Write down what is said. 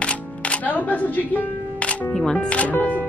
He wants to.